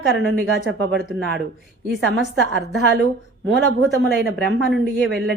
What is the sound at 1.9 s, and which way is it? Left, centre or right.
A woman's voice, right.